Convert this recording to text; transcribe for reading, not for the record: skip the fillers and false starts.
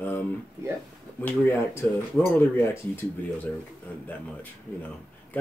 Yeah. We don't really react to YouTube videos that much, you know.